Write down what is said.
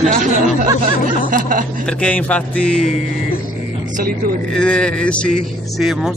Perché infatti Solitudine. Sì, è molto.